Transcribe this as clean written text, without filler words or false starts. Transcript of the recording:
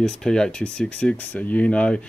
ESP8266, a Uno.